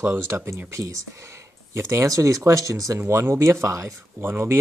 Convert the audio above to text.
Closed up in your piece. You have to answer these questions, then one will be a 5, one will be